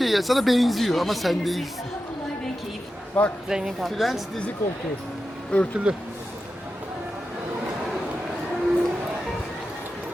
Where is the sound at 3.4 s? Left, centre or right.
Centre.